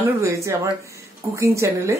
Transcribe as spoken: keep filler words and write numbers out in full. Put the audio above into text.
রয়েছে আমার কুকিং চ্যানেলে।